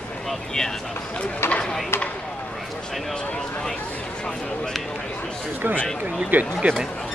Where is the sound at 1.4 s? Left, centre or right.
Left.